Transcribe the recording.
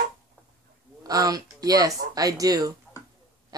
Yes, I do.